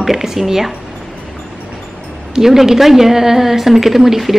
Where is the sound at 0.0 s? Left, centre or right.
Centre.